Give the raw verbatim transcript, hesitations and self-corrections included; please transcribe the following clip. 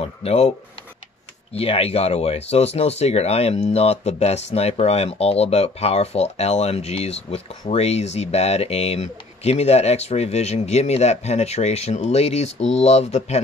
Nope. Yeah, he got away. So it's no secret, I am not the best sniper. I am all about powerful L M Gs with crazy bad aim. Give me that x-ray vision. Give me that penetration. Ladies love the penetration.